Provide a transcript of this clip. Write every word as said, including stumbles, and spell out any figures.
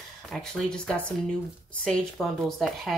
I actually just got some new sage bundles that had